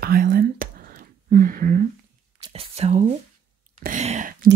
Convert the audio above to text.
Island. So,